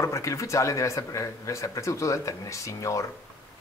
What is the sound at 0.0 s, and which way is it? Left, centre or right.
Speech, left.